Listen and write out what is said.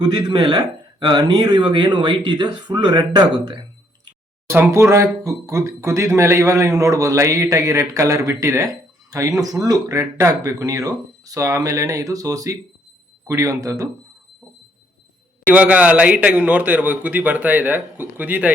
ಕುದಿದ ಮೇಲೆ ನೀರು ಇವಾಗ ಏನು ವೈಟ್ ಇದೆ, ಫುಲ್ ರೆಡ್ ಆಗುತ್ತೆ. ಸಂಪೂರ್ಣ ಕುದಿದ ಮೇಲೆ ಇವಾಗ ನೀವು ನೋಡ್ಬೋದು, ಲೈಟಾಗಿ ರೆಡ್ ಕಲರ್ ಬಿಟ್ಟಿದೆ. ಇನ್ನು ಫುಲ್ಲು ರೆಡ್ ಆಗಬೇಕು ನೀರು. ಸೊ ಆಮೇಲೆ ಇದು ಸೋಸಿ ಕುಡಿಯುವಂಥದ್ದು. ಇವಾಗ ಲೈಟಾಗಿ ನೋಡ್ತಾ ಇರ್ಬೋದು, ಕುದಿ ಬರ್ತಾ ಇದೆ, ಕುದೀತಾ.